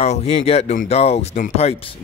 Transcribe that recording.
He ain't got them dogs, them pipes.